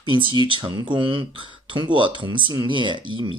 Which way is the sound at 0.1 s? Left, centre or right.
Centre.